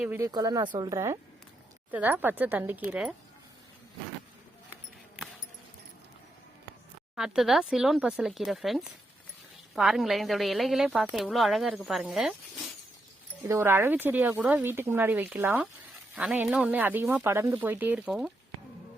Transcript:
வீடியோக்கால நான் சொல்கிறேன். அடுத்ததாக பச்சை தண்டுக்கீரை. அடுத்ததாக சிலோன் பசலைக்கீரை ஃப்ரெண்ட்ஸ். பாருங்களேன், இதோட இலைகளே பார்க்க எவ்வளோ அழகாக இருக்குது பாருங்க. இது ஒரு அழகு செடியாக கூட வீட்டுக்கு முன்னாடி வைக்கலாம். ஆனால் என்ன ஒன்று, அதிகமாக படர்ந்து போயிட்டே இருக்கும்.